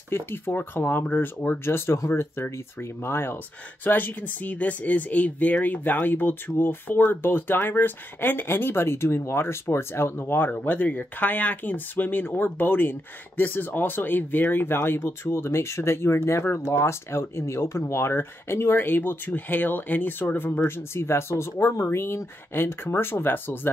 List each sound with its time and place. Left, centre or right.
0.1 s speech: left
3.8 s speech: left